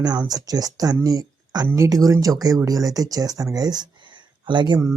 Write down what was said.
Answer చేస్తే అన్నిటి గురించి ఒకే వీడియోలో అయితే చేస్తాను గైస్. అలాగే.